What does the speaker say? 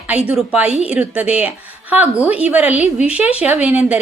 5 ರೂಪಾಯಿ ಇರುತ್ತದೆ. ಹಾಗೂ ಇವರಲ್ಲಿ ವಿಶೇಷವೇನೆಂದರೆ.